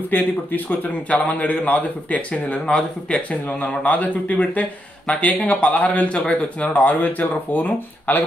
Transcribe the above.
50 అయితే ఇప్పుడు తీసుకొచ్చారు. మీకు చాలా మంది అడిగారు నార్జో 50 ఎక్స్చేంజ్ లేదు, నార్జో 50 ఎక్స్చేంజ్ లో ఉందన్నమాట. నార్జో 50 పెడితే నాకు ఏకంగా 16,000 చిల్లర అయితే వచ్చింది అనమాట. 6,000 చిల్లర ఫోను, అలాగే.